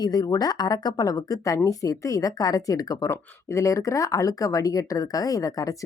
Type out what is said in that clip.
இது கூட அரைக்கப்பளவுக்கு தண்ணி சேர்த்து இதை கரைச்சி எடுக்க போகிறோம். இதில் இருக்கிற அழுக்கை வடிகட்டுறதுக்காக இதை கரைச்சி.